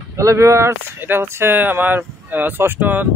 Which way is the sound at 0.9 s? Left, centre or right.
Right.